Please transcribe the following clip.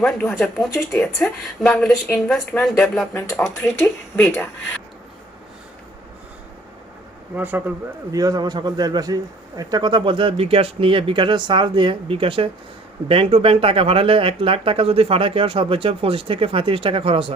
2025 দিয়েছে Bangladesh investment development authority, BIDA. আমার সকল ভিউয়ার্স, আমার সকল দেশবাসী, একটা কথা বলতে হয়, বিকাশ নিয়ে, বিকাশের চার্জ নিয়ে, বিকাশে bank to bank টাকা পাঠালে 1 লাখ টাকা যদি পাঠায় কেউ, সর্বোচ্চ 25 থেকে 35 টাকা খরচ হয়।